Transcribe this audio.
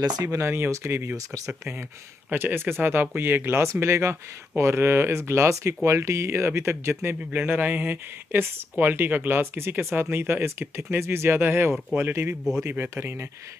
लस्सी बनानी है उसके लिए भी यूज़ कर सकते हैं। अच्छा, इसके साथ आपको ये ग्लास मिलेगा और इस ग्लास की क्वालिटी अभी तक जितने भी ब्लेंडर आए हैं इस क्वालिटी का ग्लास किसी के साथ नहीं था। इसकी थिकनेस भी ज़्यादा है और क्वालिटी भी बहुत ही बेहतरीन है।